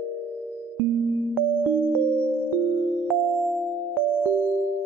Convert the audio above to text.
(no speech)